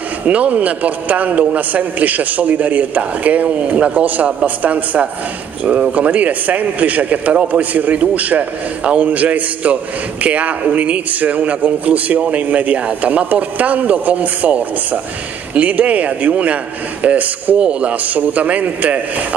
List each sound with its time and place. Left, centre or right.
0.3 s a man's voice: right